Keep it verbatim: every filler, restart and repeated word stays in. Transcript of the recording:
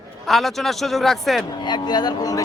আলোচনার সুযোগ রাখছেন? এক দুই হাজার কম।